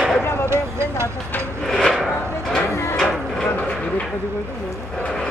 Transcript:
Hocam o ben de Yedek koydun mu?